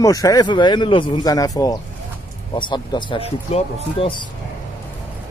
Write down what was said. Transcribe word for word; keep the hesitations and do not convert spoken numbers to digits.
Mal schön verwöhnen lassen von seiner Frau. Was hat das für Schublade? Was ist denn das?